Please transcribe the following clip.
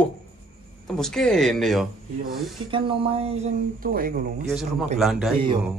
Tembus kene yo. Iya, iki kan omahe sing tuwek iku lho, Mas. Iya, sing rumah Belanda iku.